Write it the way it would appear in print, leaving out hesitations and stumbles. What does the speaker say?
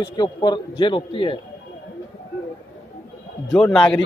इसके ऊपर जेल होती है। जो नागरिक।